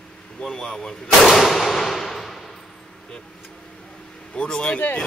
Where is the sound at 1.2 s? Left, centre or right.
Centre.